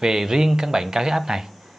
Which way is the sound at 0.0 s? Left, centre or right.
Centre.